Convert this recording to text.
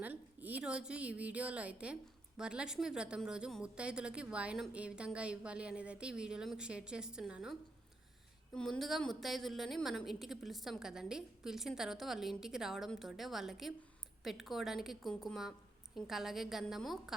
ఈరోజు ఈ వీడియోలో అయితే వరలక్ష్మి వ్రతం రోజు ముత్తైదులకి వాయనం ఏ విధంగా ఇవ్వాలి అనేది అయితే ఈ వీడియోలో మీకు షేర్ చేస్తున్నాను. ముందుగా ముత్తైదుల్లోని మనం ఇంటికి పిలుస్తాం కదండి. పిలిచిన తర్వాత వాళ్ళు ఇంటికి రావడంతో వాళ్ళకి పెట్టుకోవడానికి కుంకుమ, ఇంకా అలాగే గంధము.